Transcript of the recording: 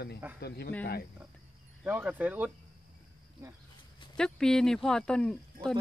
ต้นนี้ ต้นที่มันตาย แล้วเกษตรอุด จักปีนี่พ่อต้น